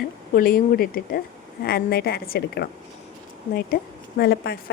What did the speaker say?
പുളിയും കൂടി ഇട്ടിട്ട് നന്നായിട്ട് അരച്ചെടുക്കണം. നന്നായിട്ട് നല്ല.